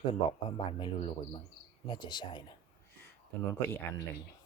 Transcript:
เพื่อนบอกว่าบานไม่รู้โรยมั้งน่าจะใช่นะ ตรงนู้นก็อีกอันหนึ่ง